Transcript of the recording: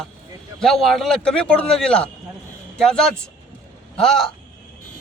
या वार्डाला कमी पडू न दिला, त्याचाच हा.